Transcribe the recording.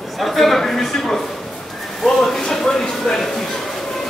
Арсена перемести просто. Вова, ты что творишь, куда летишь?